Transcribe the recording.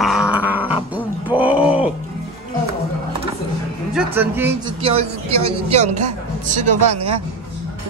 啊，布布，你就整天一直掉，一直掉，一直掉，你看吃个饭，你看。